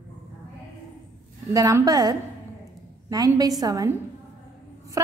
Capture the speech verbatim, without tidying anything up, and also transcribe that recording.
The number nine by seven.